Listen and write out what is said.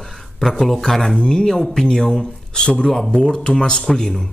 para colocar a minha opinião sobre o aborto masculino.